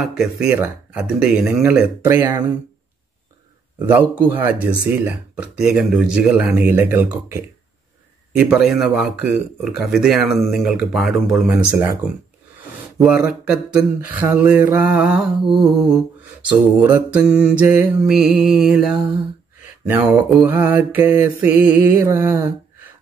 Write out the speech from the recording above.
കസീറ, അതിന്റെ ഇനങ്ങൾ എത്രയാണ്. ദൗക്കുഹ ജസീല, പ്രത്യേകം രുചികളാണ് ഇലകൾക്കൊക്കെ. ഈ പറയുന്ന വാക്ക് ഒരു കവിതയാണെന്ന് നിങ്ങൾക്ക് പാടുമ്പോൾ മനസ്സിലാകും. വറക്കത്തുൻ ഖളിറാഉ സൂറത്തുൻ ജമീല നൗഉഹാ കസീറ.